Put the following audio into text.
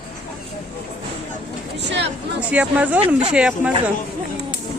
Bir şey yapmaz. Bir şey yapmaz oğlum, bir şey yapmaz o.